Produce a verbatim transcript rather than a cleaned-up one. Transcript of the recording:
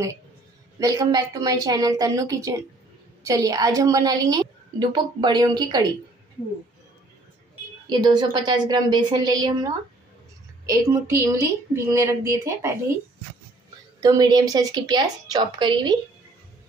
Welcome back to my channel Tannu kitchen. चलिए आज हम बना लेंगे दुपक बड़ियों की कड़ी। ये दो सौ पचास ग्राम बेसन ले लिए हम लोग, एक मुट्ठी इमली भीगने रख दिए थे पहले ही, तो मीडियम साइज़ की प्याज चॉप करी हुई।